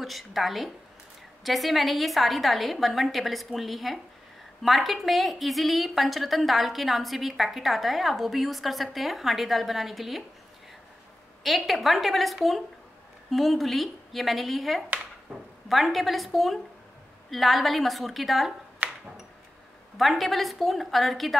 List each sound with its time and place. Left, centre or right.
0.0 s a woman's voice: centre
11.4 s a woman's voice: centre
18.8 s a sound: right
20.0 s a woman's voice: centre